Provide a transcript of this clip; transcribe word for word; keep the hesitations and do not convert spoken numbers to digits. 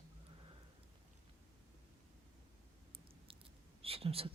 siedemset.